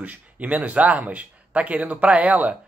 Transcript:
e menos armas, está querendo para ela